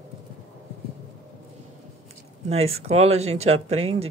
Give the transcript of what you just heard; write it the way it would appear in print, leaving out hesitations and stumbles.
Na escola a gente aprende.